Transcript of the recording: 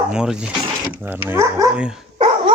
Морді, гарною вагою.